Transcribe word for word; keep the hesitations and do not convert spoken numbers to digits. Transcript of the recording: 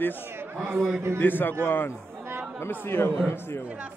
This, this a go on. Let me see your one. Let me see your one.